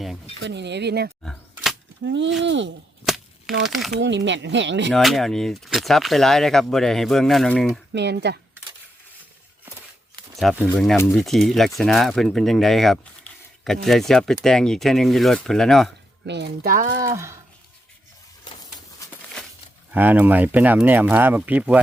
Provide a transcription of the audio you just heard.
เพิ่นนี่นี่ไอ้วินเนี่ย นี่ นอสูงๆนี่แม่นแหงเลย นอนแนวนี้ก็ซับไปหลายเลยครับบ่ได้ให้เบิ่งนั่นหนึง แม่นจ้ะ ซับให้เบิ่งนำวิธีลักษณะเพิ่นเป็นจังไดครับก็จะเอาไปแต่งอีกเทื่อนึงอยู่รถเพิ่นละเนาะ แม่นจ้า หาหน่อไม้ไปนำแนมหาบักพีพว